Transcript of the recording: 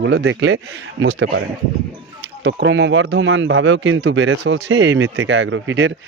দেখলে বুঝতে পারেন। তো ক্রমবর্ধমানভাবেও কিন্তু বেড়ে চলছে এই মৃত্তিকা অ্যাগ্রোফিডের।